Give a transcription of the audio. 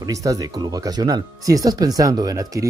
De Club Vacacional. Si estás pensando en adquirir